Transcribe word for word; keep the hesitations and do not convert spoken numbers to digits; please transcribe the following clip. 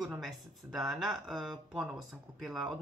Sigurno mesec dana, e, ponovo sam kupila, odnosno